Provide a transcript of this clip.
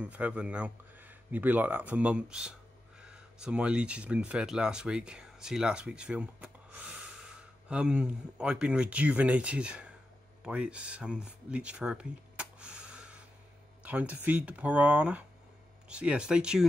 Heaven now. And you'll be like that for months. So my leech has been fed last week. See last week's film. I've been rejuvenated by its leech therapy. Time to feed the piranha. So yeah, stay tuned.